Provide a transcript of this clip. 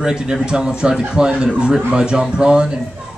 Corrected every time I've tried to claim that it was written by John Prine, and